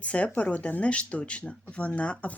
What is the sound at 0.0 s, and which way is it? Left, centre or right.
Speech, left.